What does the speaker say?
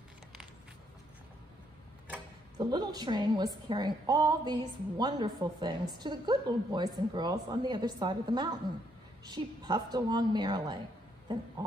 The little train was carrying all these wonderful things to the good little boys and girls on the other side of the mountain. She puffed along merrily. Then